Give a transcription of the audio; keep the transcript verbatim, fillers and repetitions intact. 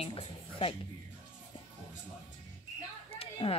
Like, uh.